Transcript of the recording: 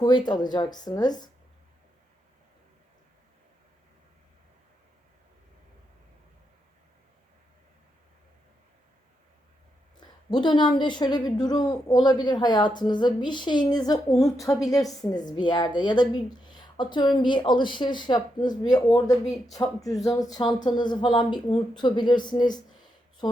Kuvvet alacaksınız. Bu dönemde şöyle bir durum olabilir hayatınızda. Bir şeyinizi unutabilirsiniz bir yerde ya da bir atıyorum bir alışveriş yaptınız, bir orada bir cüzdanınız, çantanızı falan bir unutabilirsiniz.